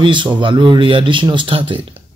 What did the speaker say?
Of Alore Adesina started.